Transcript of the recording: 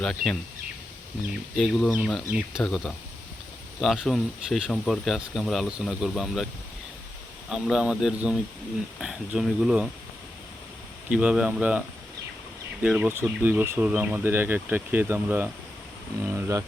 রাখেন, এগুলো মানে মিথ্যা কথা। তো আসুন সেই সম্পর্কে আজকে আমরা আলোচনা করব। আমরা আমরা আমাদের জমিগুলো কিভাবে আমরা 1.5 বছর 2 বছর আমাদের এক একটা ক্ষেত আমরা রাখি।